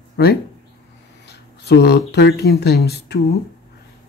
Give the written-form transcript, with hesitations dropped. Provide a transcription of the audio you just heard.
Right? So 13 times 2.